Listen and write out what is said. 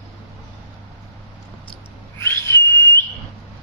(no speech)